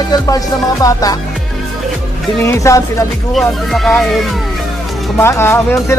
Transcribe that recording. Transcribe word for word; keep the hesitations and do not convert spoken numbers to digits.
Michael Barge ng mga bata. Binihisan, pinaliguan, pinakain. Kuma uh, uminom sila.